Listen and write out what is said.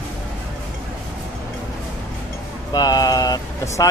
But the